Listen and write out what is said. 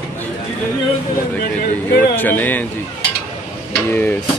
देखिए जी, ये चने हैं जी, ये।